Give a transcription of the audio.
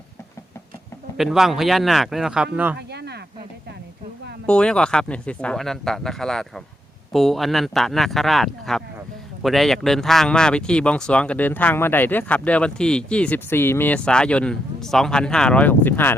เป็นว่างพญานาคเลยเนาะครับเนาะ พญานาคเลยได้อจ้ะนี่ถือว่ามัน ปูยังก่อครับเนี่ยสิสา ปู่อนันตนาคราชครับ ปูอนันตนาคราชครับ ครับ ผู้ใดอยากเดินทางมาพิธีบวงสรวงก็เดินทางมาได้เด้อครับเด้อวันที่ 24 เมษายน 2565